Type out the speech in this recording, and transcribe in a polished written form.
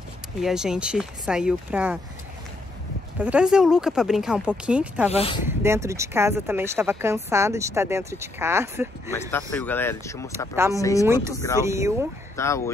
E a gente saiu pra trazer o Luca pra brincar um pouquinho, que tava dentro de casa também, estava cansado de estar dentro de casa. Mas tá frio, galera. Deixa eu mostrar pra vocês Tá muito frio. Tá hoje.